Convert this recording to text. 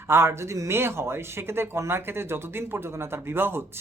আর যদি মেয়ে হয় সেক্ষেত্রে কন্যার ক্ষেত্রে যতদিন পর্যন্ত না তার বিবাহ হচ্ছে।